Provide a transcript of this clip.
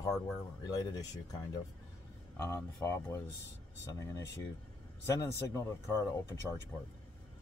Hardware related issue, kind of. The fob was sending an issue, sending a signal to the car to open charge port.